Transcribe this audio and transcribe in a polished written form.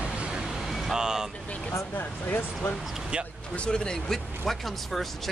Max, I guess one. Yep. Like, we're sort of in a what comes first, the